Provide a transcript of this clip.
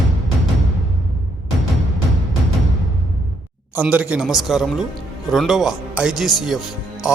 అందరికీ నమస్కారములు. రెండవ IGCF.